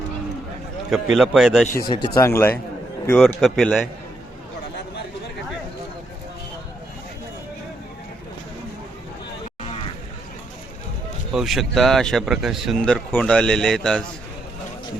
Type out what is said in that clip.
कपिला पैदाशीसाठी चांगला आहे, प्युअर कपिला आहे. पाहू शकता, अशा प्रकारे सुंदर खोंड आलेले आहेत आज.